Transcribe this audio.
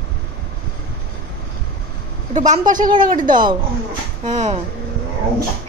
একটু বাম পাশে গড়াগড়ি দাও। হ্যাঁ।